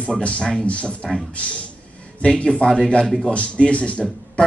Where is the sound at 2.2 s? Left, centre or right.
Left.